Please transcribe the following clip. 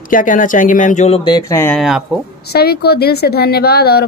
क्या कहना चाहेंगे मैम जो लोग देख रहे हैं आपको? सभी को दिल से धन्यवाद और।